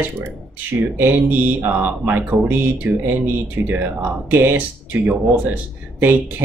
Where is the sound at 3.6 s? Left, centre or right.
Right.